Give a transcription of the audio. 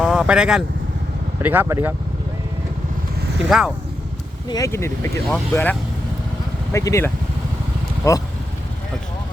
ไปไหนกัน สวัสดีครับสวัสดีครับ กินข้าว นี่ไงกินนี่ดิไปกิน อ๋อ เบื่อแล้ว ไม่กินนี่เหรอ โอ้โอเค